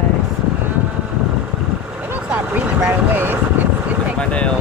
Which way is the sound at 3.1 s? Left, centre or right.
Right.